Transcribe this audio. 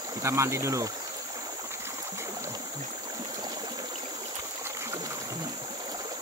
Kita mandi dulu.